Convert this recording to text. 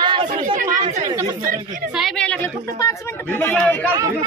5 मिनिटं फक्त. साहेब यायला लागले, फक्त 5 मिनिटं.